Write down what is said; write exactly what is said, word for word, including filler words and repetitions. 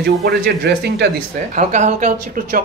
যে উপরে যে ড্রেসিংটা দিচ্ছে, হালকা হালকা হচ্ছে একটু।